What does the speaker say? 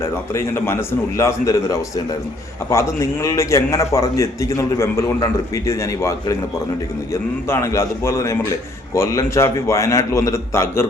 അത്രയും എന്റെ മനസ്സിന് ഉല്ലാസം തരുന്നൊരവസ്ഥയുണ്ടായിരുന്നു. അപ്പോൾ അത് നിങ്ങളിലേക്ക് എങ്ങനെ പറഞ്ഞ് എത്തിക്കുന്നുള്ളൊരു വെമ്പൽ കൊണ്ടാണ് റിപ്പീറ്റ് ചെയ്ത് ഞാൻ ഈ വാക്കുകൾ ഇങ്ങനെ പറഞ്ഞുകൊണ്ടിരിക്കുന്നത്. എന്താണെങ്കിലും അതുപോലെ തന്നെ ഞാൻ പറഞ്ഞില്ലേ, കൊല്ലം ഷാഫി വയനാട്ടിൽ വന്നിട്ട്.